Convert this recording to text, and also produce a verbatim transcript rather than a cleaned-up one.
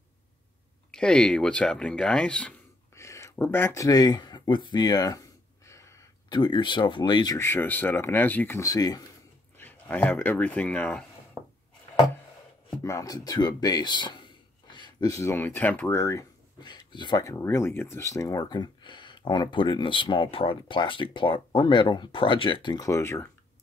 Hey, what's happening, guys? We're back today with the uh, do-it-yourself laser show setup, and as you can see, I have everything now mounted to a base. This is only temporary, because if I can really get this thing working, I want to put it in a small pro plastic plot or metal project enclosure.